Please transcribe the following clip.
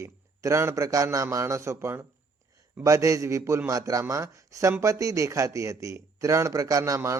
ત્રણ પ્રકારના માણસો પણ બધે જ વિપુલ માત્રામાં સંપત્તિ દેખાતી હતી. ત્રણ પ્રકારના માણસો.